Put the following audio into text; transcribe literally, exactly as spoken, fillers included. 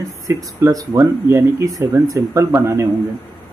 Six plus one यानी कि seven sample बनाने होंगे।